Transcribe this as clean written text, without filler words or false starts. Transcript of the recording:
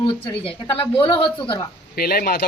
રોજ ચડી જાય કે તમે બોલો હોત શું કરવા. પેલાય માથા.